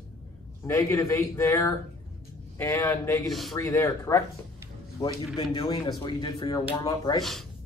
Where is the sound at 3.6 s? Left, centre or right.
Centre.